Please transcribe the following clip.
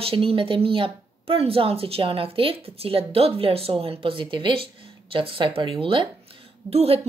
Shënimet e mia për nxënësit që janë aktiv, të cilët do të vlerësohen pozitivisht gjatë kësaj periudhe. Duhet.